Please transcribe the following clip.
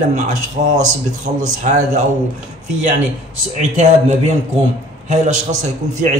مع أشخاص بتخلص حاجة أو في يعني عتاب ما بينكم، هاي الأشخاص هيكون في.